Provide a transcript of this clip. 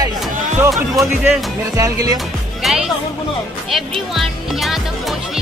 तो कुछ बोल दीजिए मेरे चैनल के लिए। गाइस एवरीवन यहाँ तक पहुँचने।